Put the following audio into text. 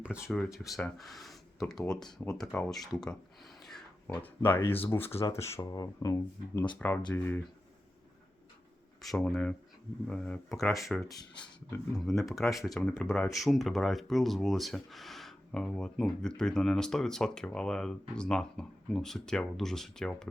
Працюють і все. Тобто, от така от штука. От. Да, і забув сказати, що, ну, насправді, що вони покращують, ну, не покращують, а вони прибирають шум, прибирають пил з вулиці. От. Ну, відповідно, не на 100%, але знатно, ну, суттєво, дуже суттєво.